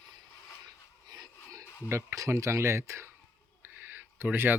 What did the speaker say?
Duct पण चांगले आहेत थोडेसे.